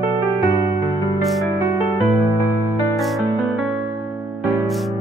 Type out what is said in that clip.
(no speech)